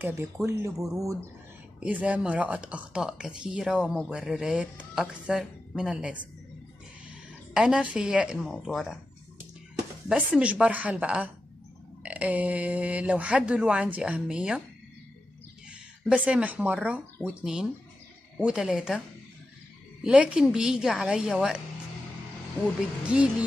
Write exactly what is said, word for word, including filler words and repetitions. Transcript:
بكل برود إذا ما رأت أخطاء كثيرة ومبررات أكثر من اللازم. أنا في الموضوع ده، بس مش برحل بقى. آه، لو حد له عندي أهمية بسامح مرة واتنين وتلاتة، لكن بيجي عليا وقت وبتجيلي.